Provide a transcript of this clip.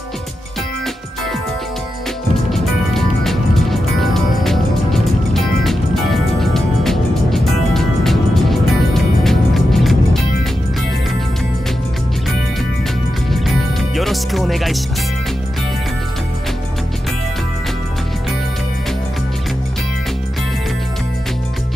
よろしくお願いします。